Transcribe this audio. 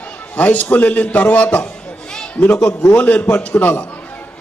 High school వెళ్ళిన తర్వాత మీరు ఒక గోల్ ఏర్పరచుకున్నారా.